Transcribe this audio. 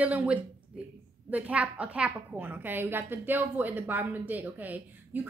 Dealing with a Capricorn, okay? We got the Devil at the bottom of the deck, okay? You